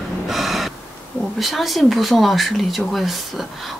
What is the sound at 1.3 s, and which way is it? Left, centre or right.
Speech, centre.